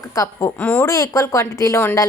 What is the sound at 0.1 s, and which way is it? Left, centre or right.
A woman's voice, left.